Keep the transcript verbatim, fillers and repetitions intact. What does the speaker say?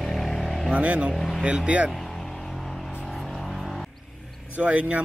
Mga ano yan, no? Healthy yan. So ayun nga.